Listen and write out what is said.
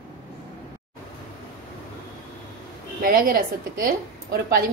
மிளகு ரசத்துக்கு ஒரு 13.